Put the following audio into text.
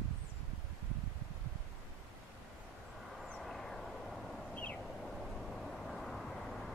(no speech)